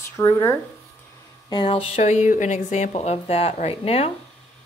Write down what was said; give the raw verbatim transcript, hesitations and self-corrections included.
Extruder, and I'll show you an example of that right now.